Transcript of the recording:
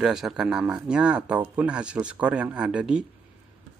Berdasarkan namanya ataupun hasil skor yang ada di.